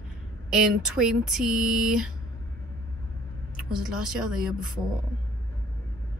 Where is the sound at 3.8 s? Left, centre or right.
Centre.